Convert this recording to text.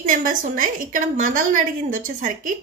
Numbers ఉన్నాయి. ఇక్కడ మనల్ని అడిగింది వచ్చేసరికి.